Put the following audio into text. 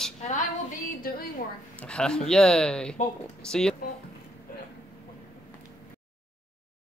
And I will be doing work. Yay. See you.